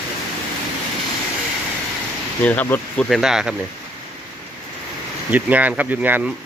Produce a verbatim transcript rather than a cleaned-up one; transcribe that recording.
นี่นะครับรถฟู้ดแพนด้าครับเนี่ย หยุดงานครับหยุดงาน